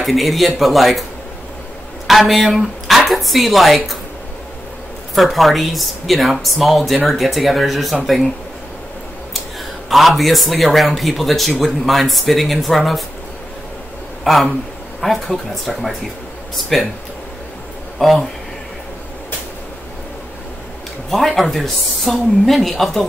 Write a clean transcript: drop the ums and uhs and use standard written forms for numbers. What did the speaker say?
An idiot, but like, I mean, I could see like for parties, you know, small dinner get-togethers or something, obviously around people that you wouldn't mind spitting in front of. I have coconut stuck in my teeth. Spin. Oh. Why are there so many of the